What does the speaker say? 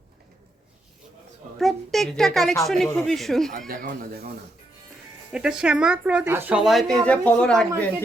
প্রত্যেকটা কালেকশনই খুবই সুন্দর। আর দেখাও না, দেখাও না। এটা শ্যামা ক্লথ। আর সবাই পেজে ফলো রাখবেন।